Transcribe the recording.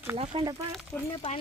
लोखंड पूर्ण पाणी.